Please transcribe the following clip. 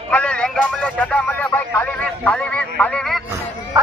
મળે, લેંગા મળે, ચડ્ડા મળે ભાઈ, ખાલી 20, ખાલી 20, ખાલી 20.